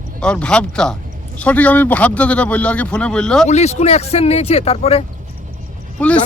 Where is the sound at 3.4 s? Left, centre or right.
Left.